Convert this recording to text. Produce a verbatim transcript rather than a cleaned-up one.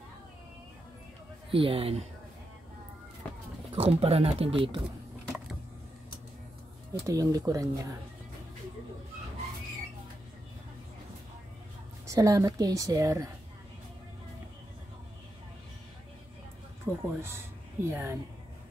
Yan. Kukumpara natin dito. Ito yung likuran niya. Salamat kay sir. Focus. Yan.